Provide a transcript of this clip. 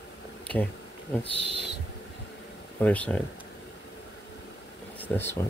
Okay, let's other side. It's this one.